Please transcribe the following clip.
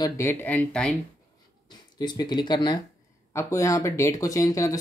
Date and time, तो इस पर क्लिक करना है। आपको यहाँ पे डेट को चेंज करना है तो।